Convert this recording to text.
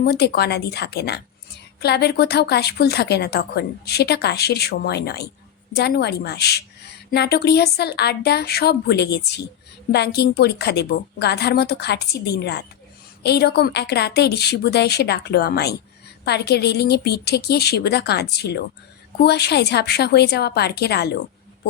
মধ্যে কণাদি থাকে না। ক্লাবের কোথাও কাশফুল থাকে না তখন, সেটা কাশের সময় নয়। জানুয়ারি মাস। নাটক রিহার্সাল, আড্ডা সব ভুলে গেছি। ব্যাংকিং পরীক্ষা দেব, গাধার মতো খাটছি দিনরাত। এই রকম এক রাতে শিবুদা এসে ডাকলো আমায়। পার্কের রেলিংয়ে পিঠ ঠেকিয়ে শিবুদা কাঁদছিল। কুয়াশায় ঝাপসা হয়ে যাওয়া পার্কের আলো।